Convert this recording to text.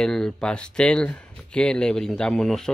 El pastel que le brindamos nosotros.